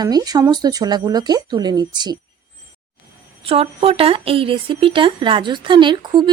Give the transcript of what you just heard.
আমি সমস্ত ছোলাগুলোকে তুলে নিচ্ছি। চটপটা এই রেসিপিটা রাজস্থানের খুবই